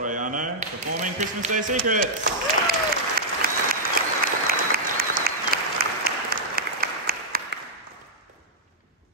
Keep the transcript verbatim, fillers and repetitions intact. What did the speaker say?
Raiano performing Christmas Day Secrets.